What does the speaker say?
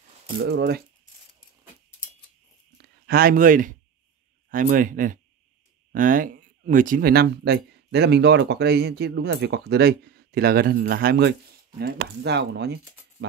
Phần lưỡi của nó đây. 20 này. 20 này, đây này. Đấy, 19,5 đây. Đấy là mình đo được quặc ở đây chứ đúng là phải quặc từ đây thì là gần là 20. Đấy, bản dao của nó nhé.